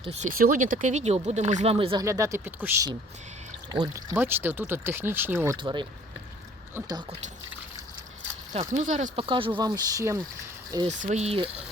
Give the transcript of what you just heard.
То сьогодні таке відео, будемо з вами заглядати під кущі. От, бачите, отут от технічні отвори. Отак от. Так, ну зараз покажу вам ще свої.